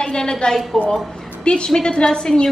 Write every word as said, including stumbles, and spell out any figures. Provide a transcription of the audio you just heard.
Ilalagay ko, Teach Me to Trust in You.